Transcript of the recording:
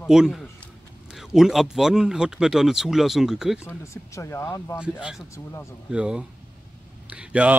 Und ab wann hat man da eine Zulassung gekriegt? So in den 70er Jahren waren die erste Zulassung. Ja. Ja,